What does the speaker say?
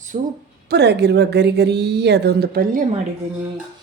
ಸೂಪರಾಗಿರುವ ಗರಿ ಗರಿಯಾದ ಒಂದು ಪಲ್ಯ ಮಾಡಿದ್ದೀನಿ.